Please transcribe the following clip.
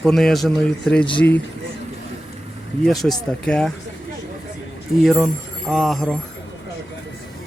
Пониженою 3G. Є щось таке. Ірон, Агро.